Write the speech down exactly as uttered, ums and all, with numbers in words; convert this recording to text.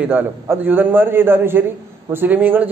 ചെയ്താലും, അത് ജൂതന്മാർ ചെയ്താലും ശരി, മുസ്ലിമീങ്ങൾ.